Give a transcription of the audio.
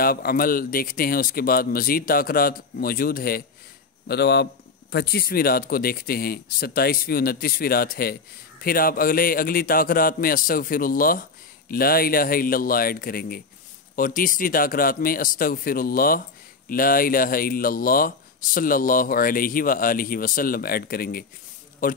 आप अमल देखते हैं उसके बाद मज़ीद ताकरात मौजूद है, मतलब आप 25वीं रात को देखते हैं, 27वीं 29वीं रात है, फिर आप अगली ताकरात में अस्तगफिरुल्लाह ला इलाहा इल्लल्लाह ऐड करेंगे और तीसरी ताकरात में अस्तगफिरुल्लाह ला इलाहा इल्लल्लाह सल्लल्लाहु अलैहि व आलिहि वसल्लम ऐड करेंगे। और